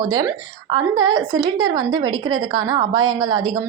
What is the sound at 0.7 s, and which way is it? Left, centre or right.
A woman's voice, centre.